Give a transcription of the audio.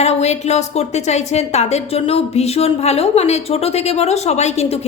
যারা weight loss করতে চাইছেন তাদের জন্য ভীষণ ভালো, মানে ছোট থেকে বড় সবাই কিন্তু।